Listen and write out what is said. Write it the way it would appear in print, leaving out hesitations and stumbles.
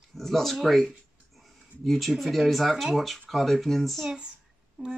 There's lots of great YouTube videos out to watch for card openings. Yes.